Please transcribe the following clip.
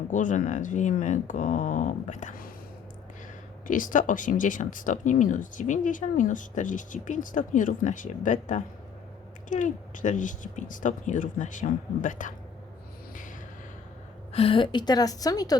Górze nazwijmy go beta. Czyli 180 stopni minus 90 minus 45 stopni równa się beta, czyli 45 stopni równa się beta. I teraz co mi to